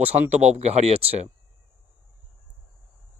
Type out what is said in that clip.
প্রশান্তবাবুকে হারিয়েছে।